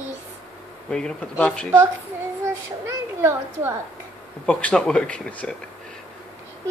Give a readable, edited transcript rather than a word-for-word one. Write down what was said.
Where are you going to put the batteries? This box is not work. The book's not working, is it?